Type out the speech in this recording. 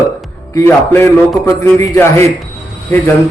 की आपले लोकप्रतिनिधी जे आहेत हे.